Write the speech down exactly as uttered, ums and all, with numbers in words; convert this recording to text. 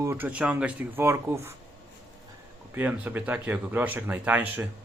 Przeciągać tych worków. Kupiłem sobie taki jako groszek, najtańszy.